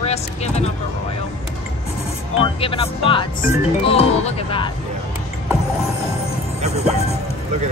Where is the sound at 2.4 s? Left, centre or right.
Centre.